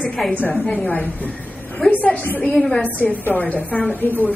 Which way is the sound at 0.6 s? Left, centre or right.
Left.